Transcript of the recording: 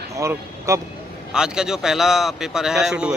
और कब? आज का जो पहला पेपर है वो।